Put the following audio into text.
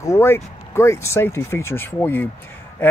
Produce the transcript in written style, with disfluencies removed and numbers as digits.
Great, great safety features for you.